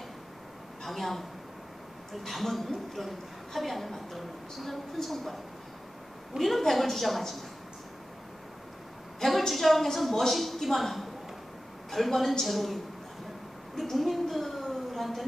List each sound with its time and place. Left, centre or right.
0.8 s a woman's voice: centre
2.2 s a woman's voice: centre
9.5 s a woman's voice: centre
13.7 s a sound: centre